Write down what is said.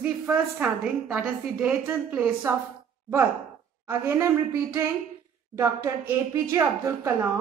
The first heading, that is the date and place of birth. Again I am repeating, Dr. APJ Abdul Kalam.